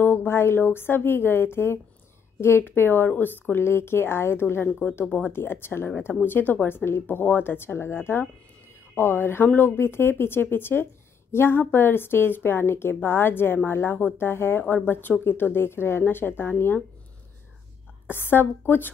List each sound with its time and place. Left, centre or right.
0.0 s a woman's voice: left
4.6 s speech: centre
5.3 s a woman's voice: left
18.1 s a woman's voice: left